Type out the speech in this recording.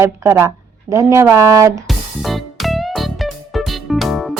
करा. धन्यवाद.